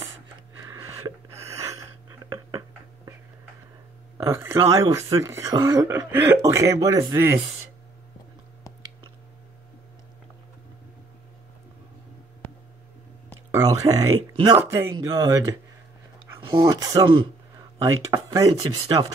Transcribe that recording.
A guy with a gun. Okay, what is this? Okay, nothing good. I want some, like, offensive stuff.